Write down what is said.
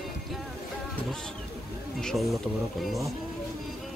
بص ما شاء الله تبارك الله.